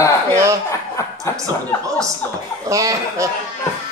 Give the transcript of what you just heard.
I'm some of the most lawyer.